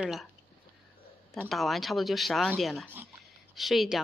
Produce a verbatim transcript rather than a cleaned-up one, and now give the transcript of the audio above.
了，但打完差不多就十二点了，睡两。